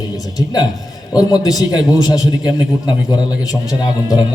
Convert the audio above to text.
গেছে, ঠিক না? ওর মধ্যে শিখায় বউ শাশুড়ি কেমনে কুটনামি করা লাগে, সংসারে আগুন ধরান।